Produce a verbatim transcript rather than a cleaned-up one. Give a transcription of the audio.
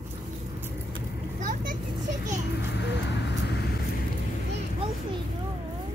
Go get the chicken. Open the door.